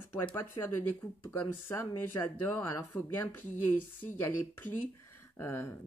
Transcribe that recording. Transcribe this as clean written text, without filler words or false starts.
Je pourrais pas te faire de découpe comme ça, mais j'adore. Alors, faut bien plier ici. Il y a les plis.